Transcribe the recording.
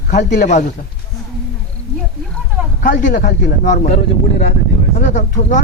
खालतीला बाजूचा, खालतीला खालतीला नॉर्मल. दरवाजा पुढे राहते ते. समजा.